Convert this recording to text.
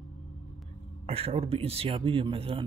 أشعر بانسيابية مثلا.